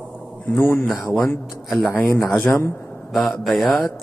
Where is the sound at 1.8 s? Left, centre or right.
Left.